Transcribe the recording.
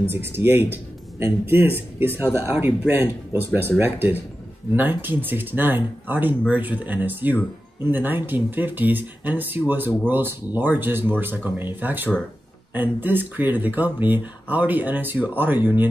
1968, and this is how the Audi brand was resurrected. In 1969, Audi merged with NSU. In the 1950s, NSU was the world's largest motorcycle manufacturer, and this created the company Audi NSU Auto Union.